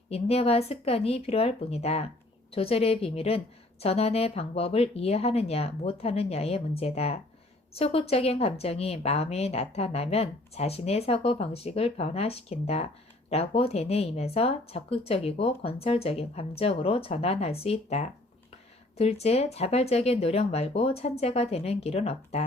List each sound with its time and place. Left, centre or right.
0.1 s speech: left